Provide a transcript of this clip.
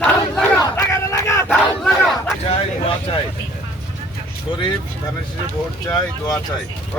চাই, দোয়া চাই। শরীফ ধানের শীষে ভোট চাই, দোয়া চাই।